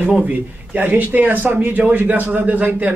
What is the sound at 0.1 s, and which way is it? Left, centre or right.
Speech, right.